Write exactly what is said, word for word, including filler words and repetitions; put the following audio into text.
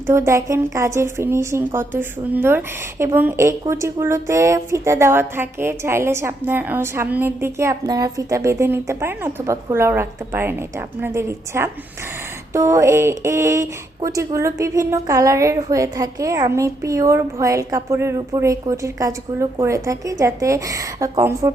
তো দেখেন কাজের ফিনিশিং কত সুন্দর। এবং এই কোটিগুলোতে ফিতা দেওয়া থাকে, চাইলে আপনার সামনের দিকে আপনারা ফিতা বেঁধে নিতে পারেন অথবা খোলাও রাখতে পারেন, এটা আপনাদের ইচ্ছা। তো এই এই কোটিগুলো বিভিন্ন কালারের হয়ে থাকে। আমি পিওর ভয়েল কাপড়ের উপর এই কোটির কাজগুলো করে থাকি যাতে কমফোর্ট।